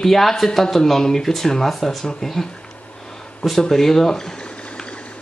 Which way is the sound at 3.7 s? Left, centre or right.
Centre.